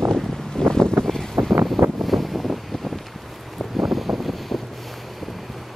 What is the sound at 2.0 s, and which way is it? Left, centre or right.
Vehicle, centre.